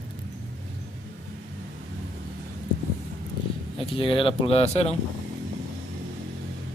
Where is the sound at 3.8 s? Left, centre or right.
Left.